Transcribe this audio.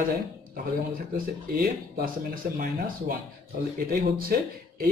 যায়, তাহলে আমাদের থাকতেছে এ প্লাস মাইনাসে -1। তাহলে এটাই হচ্ছে এই।